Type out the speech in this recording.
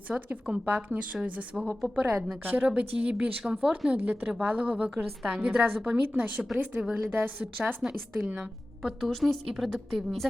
Компактнішою за свого попередника, що робить її більш комфортною для тривалого використання. Відразу помітно, що пристрій виглядає сучасно і стильно. Потужність і продуктивність.